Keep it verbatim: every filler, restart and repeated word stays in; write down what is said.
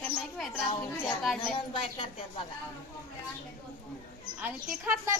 नाही की माहित, रात्री व्हिडिओ काढलाय. बाय करतात बघा. आणि ते खात नाही.